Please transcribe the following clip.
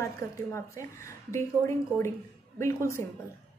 बात करती हूँ मैं आपसे डिकोडिंग कोडिंग, बिल्कुल सिंपल।